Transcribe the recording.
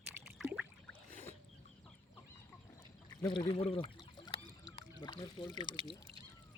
இல்லை ப்ரோ, இதையும் போடு ப்ரோ. பட் நேர் தோல் கேட்டிருக்கு.